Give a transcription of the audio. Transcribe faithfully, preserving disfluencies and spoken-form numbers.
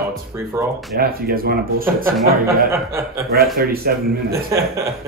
It's free for all. Yeah, if you guys want to bullshit some more, you got, we're at thirty-seven minutes.